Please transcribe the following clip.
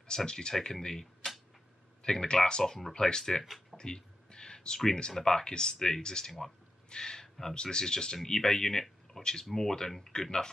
Essentially taken the glass off and replaced it. The screen that's in the back is the existing one. So this is just an eBay unit, which is more than good enough.